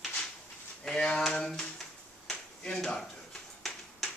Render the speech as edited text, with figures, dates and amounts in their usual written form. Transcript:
and inductive.